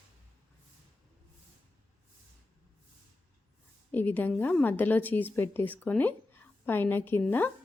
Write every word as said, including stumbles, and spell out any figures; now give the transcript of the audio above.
ఈ విధంగా మధ్యలో చీజ్ పెట్టేసుకొని పైన కింద.